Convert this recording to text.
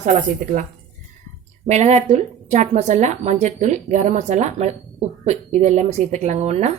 மசாலா சேர்த்துக்கலாம். மிளகாத்தூள், சாட் மசாலா, மஞ்சத்தூள், கரம் மசாலா, உப்பு, இது எல்லாமே சேர்த்துக்கலாங்க ஒன்றா.